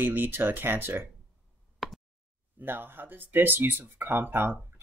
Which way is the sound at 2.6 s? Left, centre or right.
Right.